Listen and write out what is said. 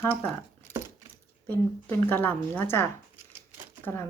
เฮาก็เป็นกะหล่ำเนาะจ้ะ กะหล่ำ